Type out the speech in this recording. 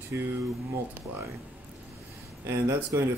to multiply. And that's going to